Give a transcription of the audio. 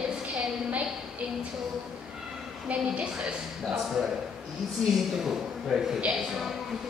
Can make into many dishes. That's correct. It's easy to cook, very quick as well.